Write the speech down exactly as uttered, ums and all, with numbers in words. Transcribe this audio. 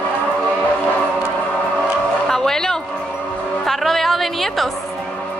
Abuelo, está rodeado de nietos.